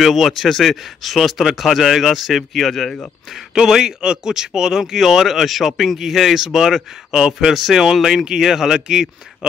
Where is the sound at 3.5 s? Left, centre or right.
Centre.